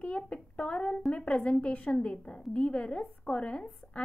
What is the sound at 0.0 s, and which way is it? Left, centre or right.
A woman's voice, left.